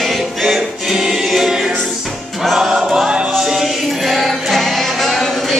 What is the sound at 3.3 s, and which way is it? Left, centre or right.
Music, centre.